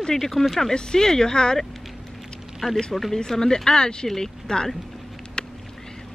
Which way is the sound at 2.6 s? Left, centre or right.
Left.